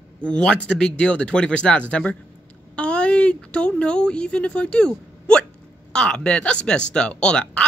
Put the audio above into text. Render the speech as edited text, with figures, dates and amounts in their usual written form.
What's the big deal of the 21st night of September? I don't know even if I do. What? Ah, man, that's messed up. Hold on.